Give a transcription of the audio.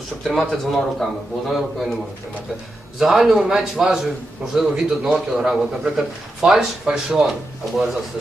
Щоб тримати двома руками, бо одною рукою не можна тримати. В загальному меч важить, можливо, від 1 кг. От, наприклад, фальш, фальшион або ерзац.